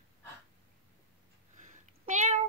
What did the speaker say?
Meow.